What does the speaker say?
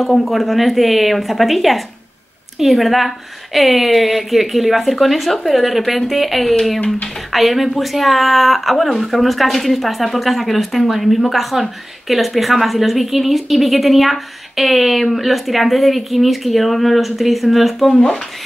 Con cordones de zapatillas. Y es verdad que lo iba a hacer con eso, pero de repente ayer me puse a buscar unos calcetines para estar por casa, que los tengo en el mismo cajón que los pijamas y los bikinis, y vi que tenía los tirantes de bikinis que yo no los utilizo, no los pongo.